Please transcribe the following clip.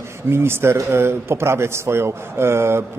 Minister poprawiać swoją